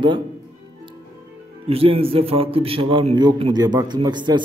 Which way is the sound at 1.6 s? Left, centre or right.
Right.